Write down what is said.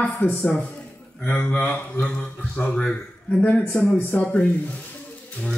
Half the stuff. And then it stopped raining. And then it suddenly stopped raining. And we